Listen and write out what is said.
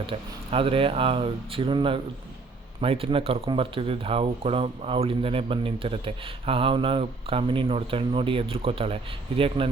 ಆದರೆ ಆ ಚಿರುನ ಮೈತ್ರಿನ ಕರ್ಕೊಂಬರ್ತಿದ್ದಿದ್ದು ಹಾವು ಕೂಡ ಅವಳಿಂದನೇ ಬಂದು ನಿಂತಿರುತ್ತೆ. ಆ ಹಾವನ್ನ ಕಾಮಿನಿ ನೋಡ್ತಾಳೆ, ನೋಡಿ ಹೆದ್ರುಕೋತಾಳೆ, ಇದ್ಯಾಕೆ ನನ್ನ.